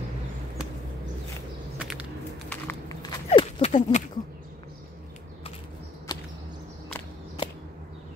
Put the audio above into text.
Putang ina ko.